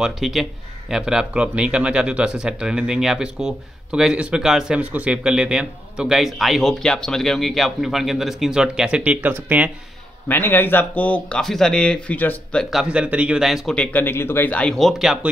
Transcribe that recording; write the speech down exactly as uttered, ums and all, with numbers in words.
और ठीक है, या फिर आप क्रॉप नहीं करना चाहते हो तो ऐसे सेट रहने देंगे आप इसको। तो गाइज इस प्रकार से हम इसको सेव कर लेते हैं। तो guys I hope कि आप समझ गए होंगे कि आप अपने फ़ोन के अंदर स्क्रीनशॉट कैसे टेक कर सकते हैं। मैंने गाइज आपको काफ़ी सारे फीचर्स, काफ़ी सारे तरीके बताए इसको टेक करने के लिए। तो guys I hope कि आपको।